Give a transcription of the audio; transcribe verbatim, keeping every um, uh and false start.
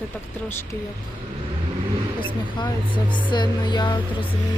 Так трошки як посміхається все, ну я от розумію.